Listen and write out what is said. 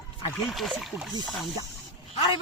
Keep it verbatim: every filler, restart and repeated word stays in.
আগেই কইছি খুব বুঝতাম যা। আরে।